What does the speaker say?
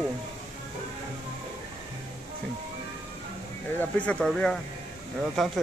Sí. La pizza todavía bastante.